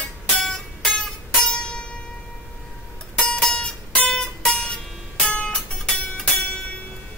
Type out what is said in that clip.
(no speech)